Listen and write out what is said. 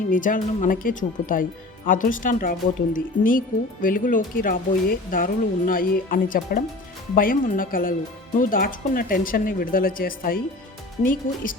నిజాలను మనకే చూపుతాయి. అదృష్టం రాబోతుంది, నీకు వెలుగులోకి రాబోయే దారులు ఉన్నాయి అని చెప్పడం. భయం ఉన్న కలలు నువ్వు దాచుకున్న టెన్షన్ని విడుదల చేస్తాయి. నీకు.